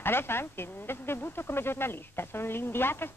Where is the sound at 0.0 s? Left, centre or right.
Left.